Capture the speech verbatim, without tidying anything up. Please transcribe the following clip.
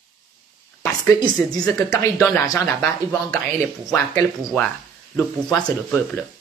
Parce qu'ils se disent que quand ils donnent l'argent là-bas, ils vont gagner les pouvoirs. Quel pouvoir? Le pouvoir, c'est le peuple.